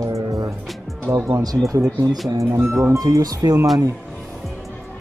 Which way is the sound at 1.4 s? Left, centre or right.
Right.